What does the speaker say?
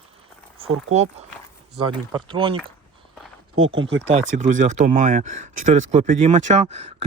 Форкоп, задній парктронік. По комплектації, друзі, авто має 4 склопідіймача.